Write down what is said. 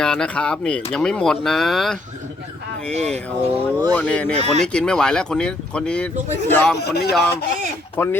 งานนะครับ นี่ยังไม่หมดนะ นี่โอ้นี่นี่คนนี้กินไม่ไหวแล้วคนนี้ยอมคนนี้ยอม คนนี้